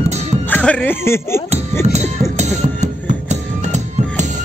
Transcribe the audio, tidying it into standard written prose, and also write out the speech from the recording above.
अरे।